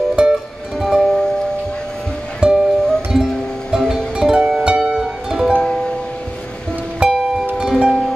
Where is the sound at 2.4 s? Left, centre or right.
Right.